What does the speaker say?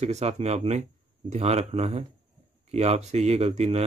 के साथ में आपने ध्यान रखना है कि आपसे ये गलती न।